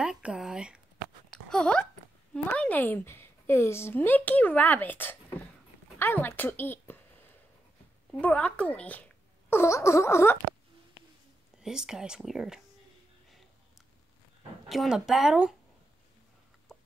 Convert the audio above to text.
That guy. Huh? My name is Mickey Rabbit. I like to eat broccoli. This guy's weird. Do you want to battle?